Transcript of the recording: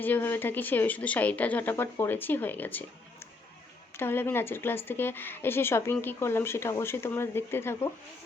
যেভাবে থাকি সেভাবে শুধু শাড়িটা ঝটাপট পরেছি, হয়ে গেছে। তাহলে আমি নাচের ক্লাস থেকে এসে শপিং কী করলাম সেটা অবশ্যই তোমরা দেখতে থাকো।